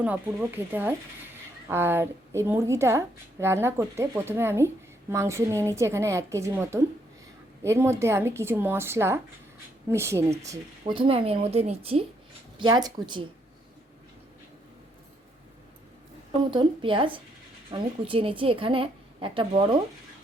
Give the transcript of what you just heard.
অপূর্ব খেতে হয়। আর এই মুরগিটা রান্না করতে প্রথমে আমি মাংস নিয়ে নিচ্ছি এখানে 1 কেজি মতন। এর মধ্যে আমি কিছু মশলা মিশিয়ে নিচ্ছি। প্রথমে আমি এর মধ্যে নিচ্ছি পেঁয়াজ কুচি মতন পেঁয়াজ আমি কুচিয়ে নিচ্ছি। এখানে একটা বড়